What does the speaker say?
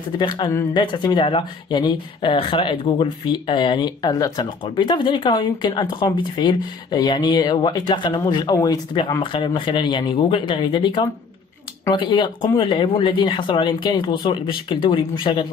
التطبيق أن لا تعتمد على يعني خرائط جوجل في يعني التنقل. بالإضافة ذلك يمكن أن تقوم بتفعيل يعني وإطلاق النموذج الأول لتطبيق عما قريب من خلال يعني جوجل إلى غير ذلك. ويقومون اللاعبون الذين حصلوا على إمكانية الوصول بشكل دوري بمشاركة.